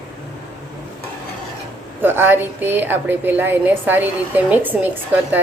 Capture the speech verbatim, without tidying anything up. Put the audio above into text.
તો આ રીતે આપણે પહેલાં એને સારી રીતે મિક્સ મિક્સ કરતા.